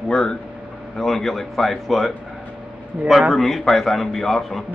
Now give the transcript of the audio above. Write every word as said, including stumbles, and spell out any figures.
Work. They only get like five foot. Yeah. But Burmese python would be awesome.